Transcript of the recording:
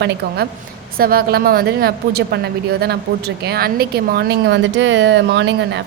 பண்ணிக்கோங்க. செவ்வாய்க்கிழமை வந்துட்டு நான் பூஜை பண்ண வீடியோ தான் நான் போட்டிருக்கேன். அன்றைக்கி மார்னிங் வந்துட்டு மார்னிங் அண்ட்.